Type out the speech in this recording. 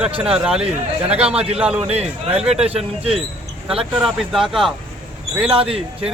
రక్షణ ర్యాలీ జనగామ జిల్లాలోని railway station నుంచి కలెక్టర్ ఆఫీస్ దాకా వేలాది.